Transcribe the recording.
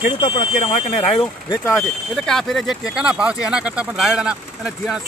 ખેડૂતો પણ અત્યારે અમારે રાયડું વેચવા છે. એટલે કે આ ફેરે જે ટેકાના ભાવ છે એના કરતાં પણ રાયડાના અને જીરાના.